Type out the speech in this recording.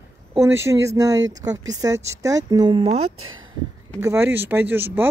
Он еще не знает, как писать, читать, но мат. Говоришь, пойдешь.